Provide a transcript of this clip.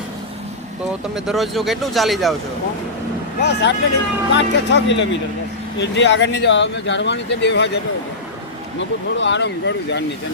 તો તમે દરરોજનું કેટલું ચાલી જાઓ છો? બસ આટલે 5 કે 6 કિલોમીટર બસ. એથી આગળની અમે ઝાડવા નીચે બેસવા જતો હતો. મેં કહ્યું થોડો આરામ કરું ઝાડ નીચે.